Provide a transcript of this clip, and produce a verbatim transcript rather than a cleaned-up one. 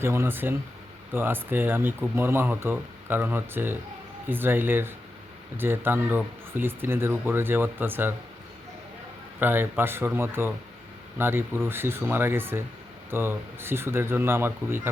কেমন আছেন? তো আজকে আমি খুব মর্মাহত, কারণ হচ্ছে ইসরায়েলের যে তাণ্ডব, ফিলিস্তিনিদের উপরে যে অত্যাচার, প্রায় পাঁচশোর মতো নারী পুরুষ শিশু মারা গেছে। তো শিশুদের জন্য আমার খুবই খারাপ।